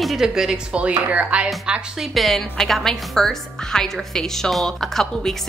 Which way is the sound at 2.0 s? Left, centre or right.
Centre.